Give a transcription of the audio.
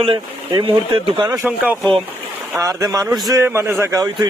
আসলে এই মুহূর্তে দোকানর সংখ্যাও কম, আর যে মানুষ যে মানে জাগা অইতো,